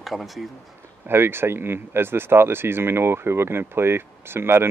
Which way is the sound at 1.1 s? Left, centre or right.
Right.